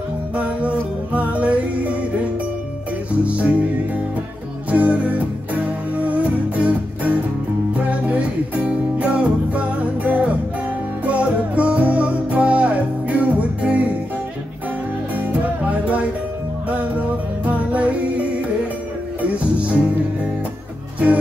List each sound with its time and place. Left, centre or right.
0.4 s music: right
3.3 s music: right
4.6 s music: right
15.4 s music: right
19.3 s music: right